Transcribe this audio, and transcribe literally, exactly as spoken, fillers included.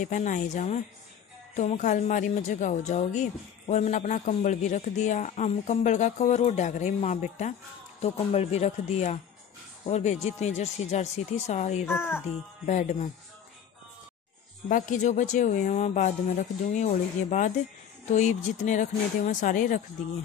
पहनाए जावें। तो मैं अलमारी में जगह हो जाओगी। और मैंने अपना कंबल भी रख दिया। हम कंबल का कवर ओढ़ा करें माँ बेटा, तो कंबल भी रख दिया। और भी जितनी जर्सी जर्सी थी सारी रख दी बेड में। बाकी जो बचे हुए हैं वह बाद में रख दूंगी होली के बाद। तो ये जितने रखने थे वह सारे रख दिए।